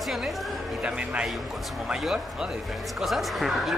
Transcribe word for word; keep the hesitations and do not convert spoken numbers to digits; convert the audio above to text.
Y también hay un consumo mayor, ¿no? De diferentes cosas. Y